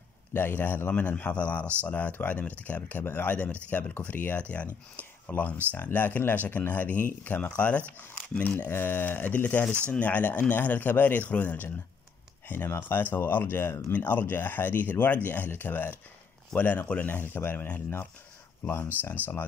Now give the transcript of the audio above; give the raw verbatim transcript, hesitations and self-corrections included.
لا إله إلا الله، منها المحافظة على الصلاة وعدم ارتكاب الكبائر وعدم ارتكاب الكفريات يعني، والله المستعان. لكن لا شك أن هذه كما قالت من أدلة أهل السنة على أن أهل الكبائر يدخلون الجنة، حينما قالت فهو أرجى من أرجى أحاديث الوعد لأهل الكبائر، ولا نقول أن أهل الكبائر من أهل النار، الله المستعان. صلى الله.